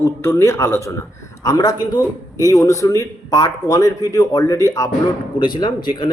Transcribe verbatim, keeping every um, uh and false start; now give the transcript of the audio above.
উত্তর নিয়ে আলোচনা। আমরা কিন্তু এই অনুশীলনীর পার্ট ওয়ানের video already upload করেছিলাম, যেখানে।